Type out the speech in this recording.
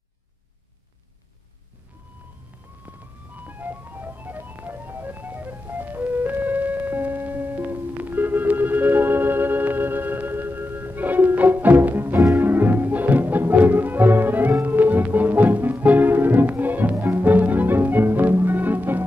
(no speech)